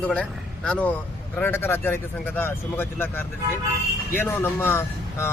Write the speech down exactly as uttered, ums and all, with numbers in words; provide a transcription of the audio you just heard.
ಬಂಧುಗಳೇ, ನಾನು ಕರ್ನಾಟಕ ರಾಜ್ಯ ರೈತ ಸಂಘದ ಶಿವಮೊಗ್ಗ ಜಿಲ್ಲಾ ಕಾರ್ಯದರ್ಶಿ. ಏನು ನಮ್ಮ ಆ,